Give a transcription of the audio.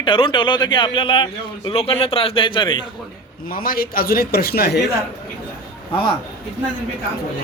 ठरवून ठेवलं होतं की आपल्याला लोकांना त्रास द्यायचा नाही. मामा, एक अजून एक प्रश्न आहे मामा. कितना दिन में काम हो?